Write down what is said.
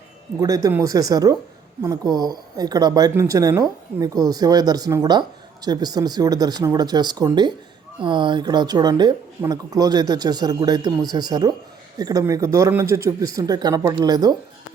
గుడి అయితే మూసేశారు. మనకు ఇక్కడ బయట నుంచి నేను మీకు శివయ్య దర్శనం కూడా చేపిస్తాను. శివుడి దర్శనం కూడా చేసుకోండి. ఇక్కడ చూడండి, మనకు క్లోజ్ అయితే చేశారు, గుడి అయితే మూసేశారు. ఇక్కడ మీకు దూరం నుంచి చూపిస్తుంటే కనపడలేదు.